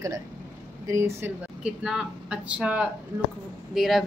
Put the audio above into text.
Colour grey silver कितना अच्छा look दे रहा है।